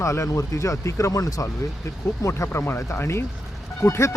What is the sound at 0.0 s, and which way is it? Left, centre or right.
Speech, left.